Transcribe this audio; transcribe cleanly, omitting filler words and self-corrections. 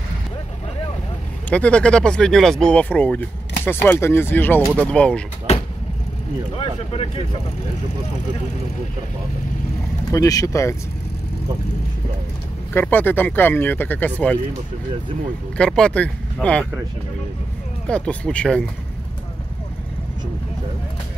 Да ты-то когда последний раз был в оффроуде? С асфальта не съезжал года два уже. Да? Нет, давай еще перекинься там. Я еще в прошлом году, блин, был в Карпатах. То не считается. Как не считается? Карпаты там камни, это как асфальт. Я зимой был. Карпаты. На Водохрещение ездил. Да, то случайно. Почему случайно?